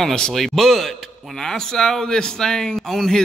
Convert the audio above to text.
Honestly, but when I saw this thing on his